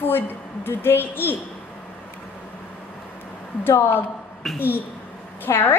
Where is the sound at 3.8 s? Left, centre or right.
Left.